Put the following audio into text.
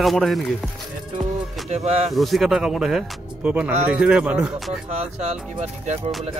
কামত আহে নেকি? এইটো কেতিয়াবা ৰছী কটা কামত আহে, ওপৰৰ পৰা নামি থাকিলে মানুহ। গছৰ ঠাল চাল কিবা দিগদাৰ কৰিবলৈ।